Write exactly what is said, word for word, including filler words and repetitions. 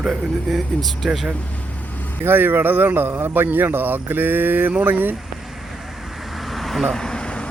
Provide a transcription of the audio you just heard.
Institution. ഈ ഹൈവേയുടെ ഇത് കണ്ടോ, നല്ല ഭംഗിയുണ്ടോ? അകലേന്ന് തുടങ്ങി കണ്ടോ.